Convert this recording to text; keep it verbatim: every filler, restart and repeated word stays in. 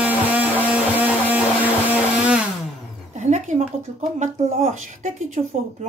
هنا كيما قلت لكم ما تطلعوهش حتى كي تشوفوه.